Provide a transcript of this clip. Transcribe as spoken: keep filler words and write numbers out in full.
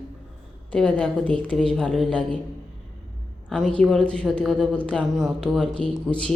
তো এবার দেখো দেখতে বেশ ভালোই লাগে। আমি কি বলতো, সত্যি কথা বলতে আমি অত আর কি গুছিয়ে।